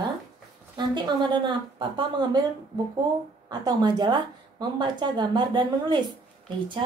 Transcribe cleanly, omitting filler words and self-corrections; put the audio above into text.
Nanti Mama dan Papa mengambil buku atau majalah, membaca gambar dan menulis. Lica.